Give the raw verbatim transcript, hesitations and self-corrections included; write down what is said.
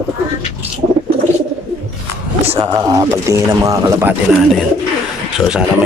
Sa pagtingin ng mga kalapati natin. So sana may